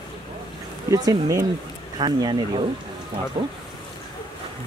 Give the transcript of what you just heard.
यो चाहिँ मेन थान यहाँनिर हो उहाँको।